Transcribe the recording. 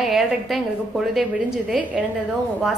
7:30க்கு தான் எங்களுக்கு பொழுதே விடிஞ்சுது. எழுந்ததும்.